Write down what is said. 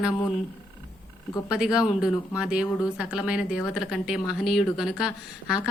గొప్పదిగా ఉండును. మా దేవుడు సకలమైన దేవతల కంటే మహనీయుడు గనుక.